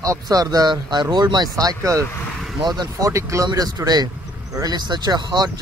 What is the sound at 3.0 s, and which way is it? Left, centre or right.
Speech, right.